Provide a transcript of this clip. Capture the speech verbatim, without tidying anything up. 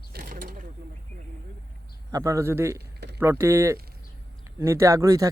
আপনারা যদি প্লটটি নিতে আগ্রহী থাকেন।